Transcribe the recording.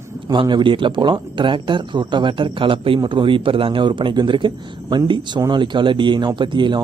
வாங்க வீடியோக்குள்ள போகலாம். டிராக்டர், ரோட்டாவேட்டர், கலப்பை மற்றும் ரீப்பர் தாங்க விற்பனைக்கு வந்திருக்கு. வண்டி சோனாலிக்கால DI 47.